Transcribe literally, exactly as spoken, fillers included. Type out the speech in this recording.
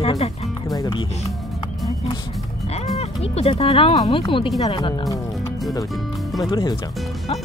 あったあった。手前が見えへん。あったあった。あー、一個じゃ足らんわ。もう一個持ってきたらよかった。おー、よう食べてる。手前取れへんのじゃん。あ。